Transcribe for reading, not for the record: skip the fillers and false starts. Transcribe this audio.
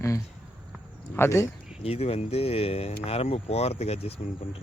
அது? இது வந்து நரம்பு போகிறதுக்கு அட்ஜஸ்ட்மெண்ட் பண்ணுறது.